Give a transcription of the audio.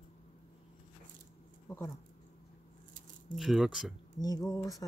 わからん。中学生。 2号。